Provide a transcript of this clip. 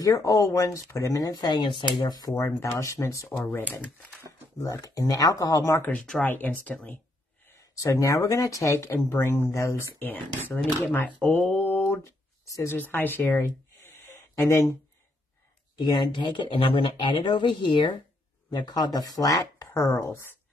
Your old ones, put them in a thing and say they're for embellishments or ribbon. Look, and the alcohol markers dry instantly. So now we're going to take and bring those in. So let me get my old scissors. Hi, Sherry. And then you're going to take it, and I'm going to add it over here. They're called the flat pearls.